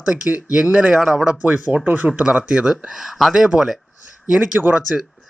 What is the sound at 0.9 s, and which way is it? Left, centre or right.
Speech, centre.